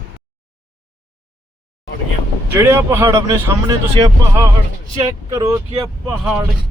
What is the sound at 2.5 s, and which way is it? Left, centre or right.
Speech, centre.